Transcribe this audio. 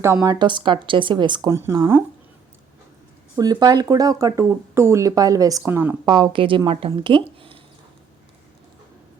Tomatoes cut చేసి వేసుకుంటున్నాను. ఉల్లిపాయలు కూడా ఒక టూ ఉల్లిపాయలు వేసుకున్నాను పావు కేజీ మటన్కి.